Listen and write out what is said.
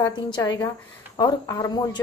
7 inch आएगा और आर्मोल जो